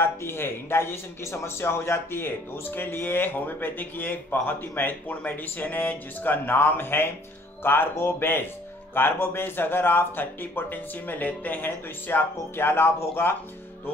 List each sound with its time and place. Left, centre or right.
0.0 s a man's voice: left